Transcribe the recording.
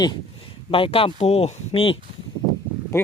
ใบก้ามปูมีปุ๋ย